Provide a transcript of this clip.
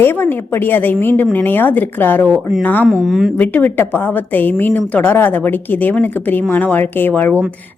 தேவன் எப்படி அதை மீண்டும் நினையாதிருக்கிறாரோ, நாமும் விட்டுவிட்ட பாவத்தை மீண்டும் தொடராதபடிக்கு தேவனுக்கு பிரியமான வாழ்க்கையை வாழ்வோம்.